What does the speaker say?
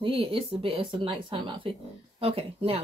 Yeah, it's a nighttime outfit. Okay, now.